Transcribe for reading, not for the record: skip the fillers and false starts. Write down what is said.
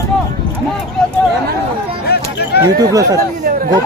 యూట్యూబ్లో సార్.